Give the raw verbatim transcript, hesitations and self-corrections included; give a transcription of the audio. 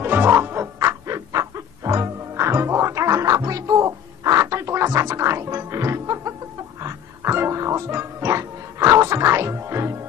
Anggur dalam labu itu ah, tentu lezat sekali. Aku haus, ya, haus sekali.